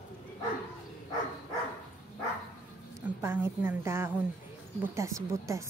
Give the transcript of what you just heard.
Ang pangit ng dahon. Butas-butas.